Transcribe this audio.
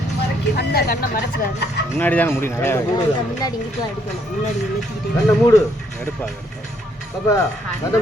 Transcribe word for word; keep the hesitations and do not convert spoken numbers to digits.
கண்ணை கண்ணை மறைச்சிடாது. முன்னாடி தானே முடி நிறையா. முன்னாடி இங்கிட்டலாம் எடுக்கணும். முன்னாடி நெத்திக்கிட்டே. கண்ணை மூடு. எடுப்பாங்க எடுப்பாங்க. பாப்பா, கண்ணை.